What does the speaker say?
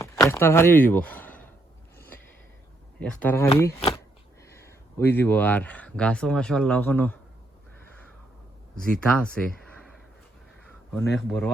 এক তরকারি অই দিব, এক তরকারি অই দিব। আর গাছও মাশাআল্লাহ এখনো জিতা আছে, অনেক বড়।